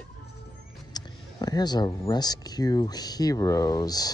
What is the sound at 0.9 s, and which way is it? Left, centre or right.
Speech, centre.